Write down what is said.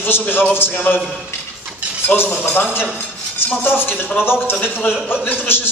וואס האב איך ארויפצוגיין אויבן? די פרוי זאל מיך באדאנקען? ס'איז מיין תפקיד, איך בין א דאקטער, ניתן רשות.